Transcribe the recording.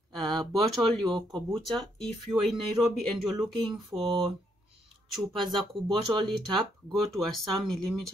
Bottle your kombucha. If you are in Nairobi and you're looking for chupa za kubottle it up, go to Asami Limited.